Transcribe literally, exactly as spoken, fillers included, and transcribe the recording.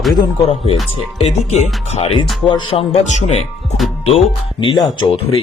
আবেদন করা হয়েছে। এদিকে খারিজ হওয়ার সংবাদ শুনে ক্ষুব্ধ নীলা চৌধুরী।